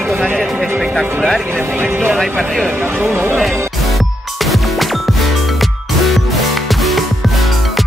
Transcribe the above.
Sánchez espectacular y de momento hay partido, estamos 1-1.